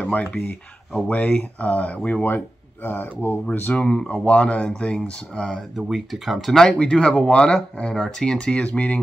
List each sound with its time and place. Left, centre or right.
0.0 s speech: left
2.2 s speech: left
3.4 s speech: left
3.8 s speech: centre
5.8 s speech: centre
6.4 s speech: centre; by 9.0 s left